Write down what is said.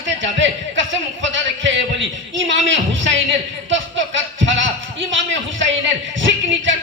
যাবে, কসম খোদার খেয়ে বলি, ইমামে হুসাইনের দস্তখত ছাড়া, ইমামে হুসাইনের সিগনেচার।